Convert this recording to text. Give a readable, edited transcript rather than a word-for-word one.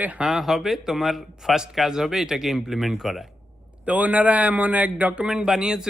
হ্যাঁ হবে, তোমার ফার্স্ট কাজ হবে এটাকে ইমপ্লিমেন্ট করা। তো ওনারা এমন এক ডকুমেন্ট বানিয়েছে।